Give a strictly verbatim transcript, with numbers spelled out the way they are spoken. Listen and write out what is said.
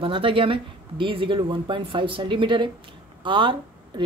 बनाता गया मैं। D is equal to one point five centimetre है। आर.